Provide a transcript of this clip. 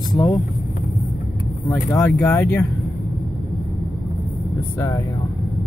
Slow. Let God guide you. Just, you know.